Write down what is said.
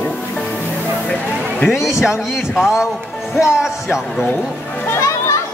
云想衣裳花想容。